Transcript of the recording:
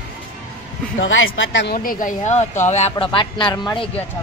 તો ગાઈસ, પતંગ ઉડી ગઈ હે. તો હવે આપણો પાર્ટનર મળી ગયો છે.